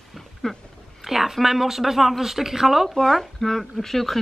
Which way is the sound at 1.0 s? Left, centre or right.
Centre.